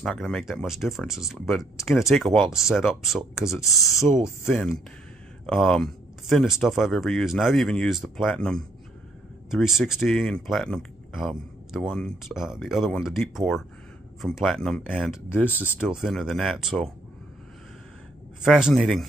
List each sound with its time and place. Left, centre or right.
0.0 s speech: centre
1.5 s speech: centre
1.9 s speech: centre
18.4 s speech: centre